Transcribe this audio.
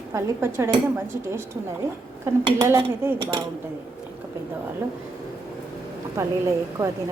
పల్లి పచ్చడి అయితే మంచి టేస్ట్ ఉన్నది, కానీ పిల్లలకైతే ఇది బాగుంటుంది. ఇంకా పెద్దవాళ్ళు పల్లీలు ఎక్కువ.